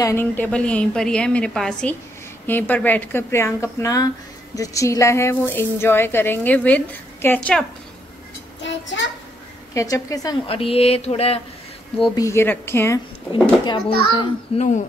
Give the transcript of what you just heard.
Dining table यहीं पर ही है मेरे पास ही, यहीं पर बैठकर प्रियांक अपना जो चीला है वो एंजॉय करेंगे with ketchup, ketchup के संग। और ये थोड़ा वो भीगे रखे हैं, इनको क्या बोलते हैं, नो।